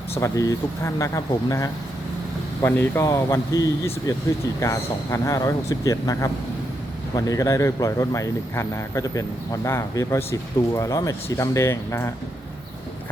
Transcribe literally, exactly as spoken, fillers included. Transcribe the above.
สวัสดีทุกท่านนะครับผมนะฮะ วันนี้ก็วันที่ ยี่สิบเอ็ด พฤศจิกายน สองพันห้าร้อยหกสิบเจ็ด นะครับ วันนี้ก็ได้เริ่มปล่อยรถใหม่อีกหนึ่งคันนะฮะก็จะเป็น Honda Wave หนึ่งร้อยสิบ ตัวล้อแม็กสีดำแดงนะฮะ